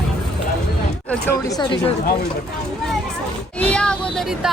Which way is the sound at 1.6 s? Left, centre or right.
Centre.